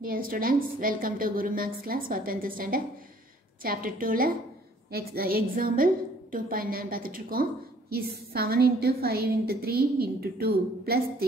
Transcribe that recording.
Dear students, welcome to Guru Maths class for 10th standard. Chapter 2ல example 2.9 பார்த்துட்ருக்கோம். Is 7 into 5 into 3 into 2 plus 3.